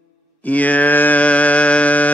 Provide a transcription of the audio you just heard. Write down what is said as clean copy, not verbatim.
يَا.